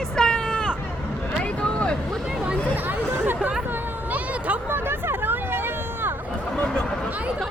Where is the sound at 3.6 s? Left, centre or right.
Right.